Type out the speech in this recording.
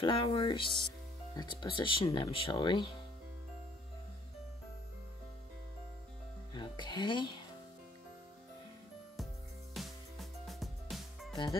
Flowers. Let's position them, shall we? Okay. But